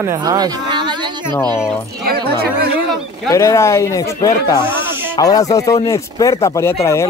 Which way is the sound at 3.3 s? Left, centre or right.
Centre.